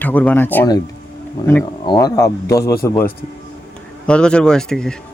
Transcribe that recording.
ঠাকুর বানাচ্ছে? অনেক দিন, মানে আমার 10 বছর বয়স থেকে। 10 বছর বয়স থেকে।